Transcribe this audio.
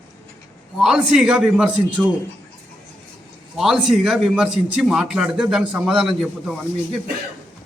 పాలసీగా విమర్శించు, పాలసీగా విమర్శించి మాట్లాడితే దానికి సమాధానం చెప్పుతాం అని మేము చెప్పాం.